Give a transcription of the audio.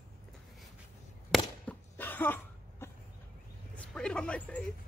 Sprayed on my face.